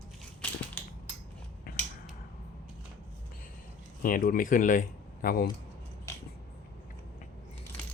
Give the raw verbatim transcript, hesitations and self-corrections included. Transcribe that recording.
เนี่ยดูดไม่ขึ้นเลยครับผม